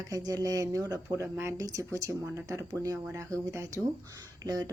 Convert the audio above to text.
ခဲကလဲ မ့ၢ်အိၣ်ဒီးဖိဒီးမါဒ်ဆံးဖိဆံးမီၤနီၤ တၢ်တပူၤန့ၣ် အဝဲဒၣ်ဃ့ဝံသးစူၤ လၢတ